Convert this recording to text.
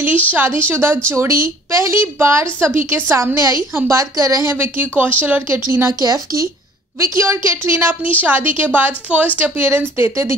शादीशुदा जोड़ी पहली बार सभी के सामने आई। हम बात कर रहे हैं विक्की कौशल और कैटरीना कैफ की। विक्की और कैटरीना अपनी शादी के बाद फर्स्ट अपीयरेंस देते।